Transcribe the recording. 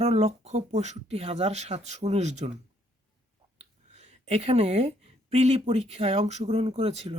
11,65,719 জন। এখানে প্রিলি পরীক্ষায় অংশগ্রহণ করেছিল।